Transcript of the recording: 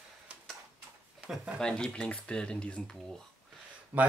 Mein Lieblingsbild in diesem Buch.